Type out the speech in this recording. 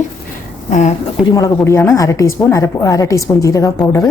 കുരുമുളക് പൊടിയാണ് 1/2 ടീസ്പൂൺ, അര ടീസ്പൂൺ ജീരക പൗഡർ.